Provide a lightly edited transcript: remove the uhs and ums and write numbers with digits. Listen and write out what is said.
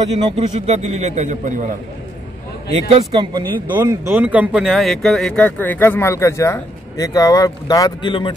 नोकरी सुद्धा दिलेली आहे त्याच्या परिवाराला. एकच कंपनी, दोन दोन कंपन्या एकाच मालकाच्या, एक 10 किलोमीटर.